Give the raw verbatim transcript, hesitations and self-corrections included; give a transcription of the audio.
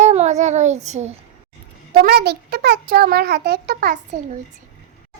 মজা রয়েছে। তোমরা দেখতে পাচ্ছ আমার হাতে একটা পার্সেল রয়েছে।